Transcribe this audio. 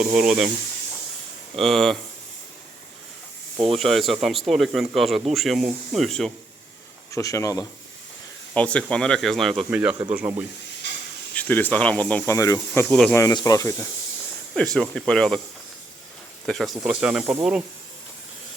Отгородим. Получається, там столик, він каже, душ йому, ну і все. Що ще треба. А в цих фонарях, я знаю, тут медяхи должно бути. 400 грамм в одному фонарю. Откуда знаю, не спрашивайте. Ну і все, і порядок. Те зараз тут розтягнемо по двору.